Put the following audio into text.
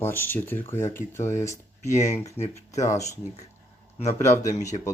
Patrzcie tylko, jaki to jest piękny ptasznik. Naprawdę mi się podoba.